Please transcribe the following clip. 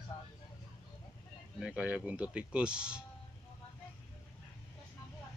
Ini kayak buntut tikus.